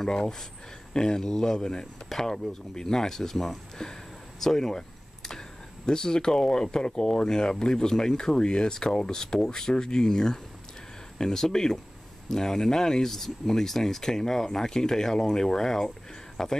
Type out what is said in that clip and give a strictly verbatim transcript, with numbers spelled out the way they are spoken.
Off and loving it. Power bill's gonna be nice this month. So anyway, this is a car, a pedal car, and I believe it was made in Korea. It's called the Sportster Junior, and it's a Beetle. Now in the nineties, when these things came out, and I can't tell you how long they were out, I think.